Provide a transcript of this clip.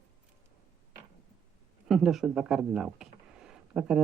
Doszły dwa kardynałki. Dwa.